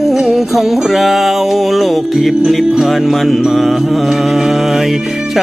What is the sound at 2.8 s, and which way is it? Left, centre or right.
Mantra, centre.